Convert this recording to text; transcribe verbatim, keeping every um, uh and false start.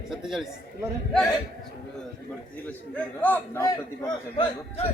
सत्तेचाळीस. तुला रे? भरती जिल्हा सिंधुदुर्ग, नाव प्रदीप बाबासाहेब.